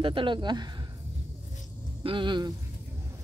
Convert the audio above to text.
Ito talaga.